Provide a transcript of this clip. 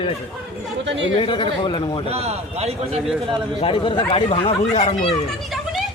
ওই মেয়েটার কাছে খবর নেন মোবাইলটা। গাড়ি করে গাড়ি ভাঙা ভুঙি আরম্ভ হয়ে গেছে।